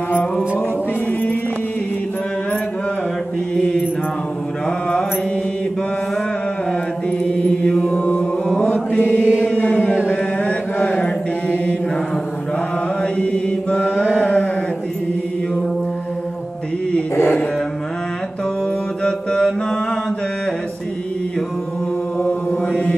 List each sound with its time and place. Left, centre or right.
4.6 s mantra: centre
7.1 s mantra: centre
7.7 s mantra: centre
8.2 s music: centre
9.0 s chant: left
10.3 s mantra: left
13.0 s mantra: centre
13.9 s mantra: centre
17.1 s dog: left
19.0 s mantra: centre
22.2 s mantra: centre